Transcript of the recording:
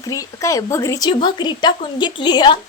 काय भगरीची भाकरी टाकून घेतली या.